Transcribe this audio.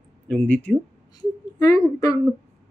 এবং দ্বিতীয়? একদম।